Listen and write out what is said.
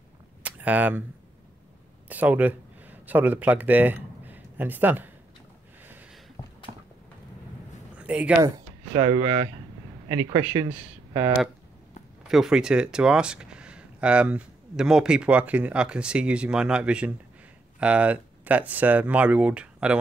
Solder the plug there, and it's done. There you go. So any questions, feel free to ask. The more people I can see using my night vision, that's my reward. I don't